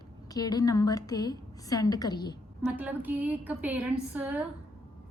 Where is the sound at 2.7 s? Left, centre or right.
Centre.